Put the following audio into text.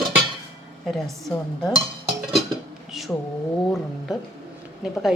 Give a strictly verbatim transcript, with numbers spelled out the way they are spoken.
രസമുണ്ട്, ചോറുണ്ട്. ഇനിയിപ്പോൾ.